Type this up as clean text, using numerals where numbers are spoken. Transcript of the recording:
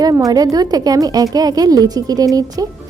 এবার ময়দার দুধ থেকে আমি একে একে লেচি কেটে নিচ্ছি।